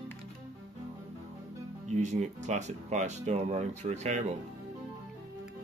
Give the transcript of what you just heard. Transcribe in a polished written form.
Using a classic PiStorm running through a cable.